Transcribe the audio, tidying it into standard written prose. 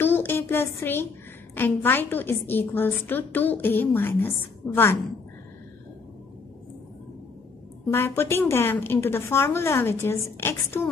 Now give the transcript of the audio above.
2a plus 3 and y2 is equals to 2a minus 1. By putting them into the formula, which is x2